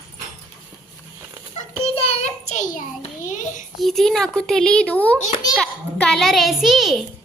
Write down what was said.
ఇది ఎలా చెయ్యాలి? ఇది నాకు తెలీదు. కలర్ వేసి.